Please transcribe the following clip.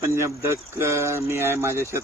पंजाब डख मी आहे माझ्या.